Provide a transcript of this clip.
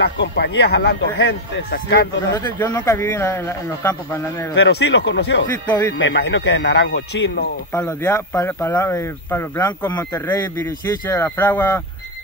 Las compañías jalando gente, sacando. Sí, yo nunca viví en los campos bananeros. Pero sí los conoció. Sí, todito. Me imagino que de Naranjo Chino. Para los Blancos, Monterrey, Virichiche, La Fragua.